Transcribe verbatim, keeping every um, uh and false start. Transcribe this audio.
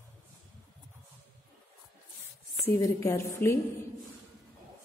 See very carefully.